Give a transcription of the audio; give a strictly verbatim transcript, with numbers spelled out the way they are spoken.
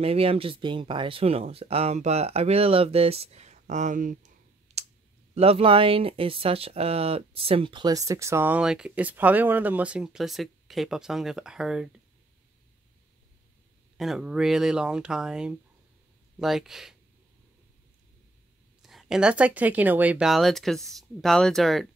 Maybe I'm just being biased. Who knows? Um, but I really love this. Um, Loveline is such a simplistic song. Like, it's probably one of the most simplistic K-pop songs I've heard in a really long time. Like, and that's like taking away ballads, because ballads are